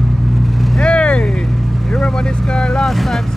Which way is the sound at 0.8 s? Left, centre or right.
Centre.